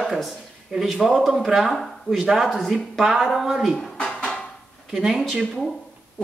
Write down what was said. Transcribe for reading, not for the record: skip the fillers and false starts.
Eles voltam para os Dhatus e param ali. Que nem tipo